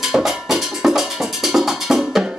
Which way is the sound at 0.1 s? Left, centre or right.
Centre.